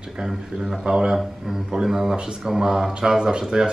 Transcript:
Czekałem chwilę na Paulę. Paulina na wszystko ma czas, zawsze to ja.